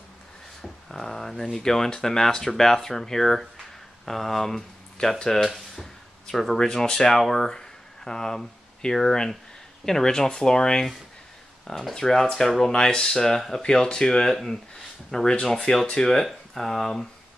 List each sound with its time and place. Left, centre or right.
0.6 s speech: centre
11.9 s speech: centre